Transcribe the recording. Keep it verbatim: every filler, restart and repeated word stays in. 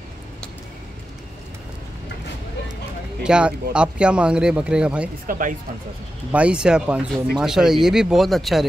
क्या आप क्या मांग रहे हैं बकरे का भाई? इसका बाईस पाँच सौ। बाईस हज़ार पाँच सौ। माशाल्लाह, ये भी बहुत अच्छा।